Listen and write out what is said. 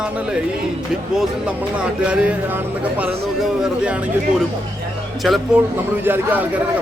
ആണല്ലേ ഈ ബിഗ് ബോസിൽ നമ്മൾ നാട്ടുകാർ ആണെന്നൊക്കെ പറയുന്നതൊക്കെ വെറുതെ ആണെങ്കിൽ പോലും ചിലപ്പോൾ നമ്മൾ വിചാരിക്കുന്ന ആൾക്കാരെ.